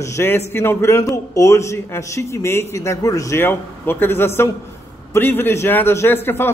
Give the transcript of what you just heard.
Jéssica inaugurando hoje a Chic Make na Gurgel, localização privilegiada. Jéssica, fala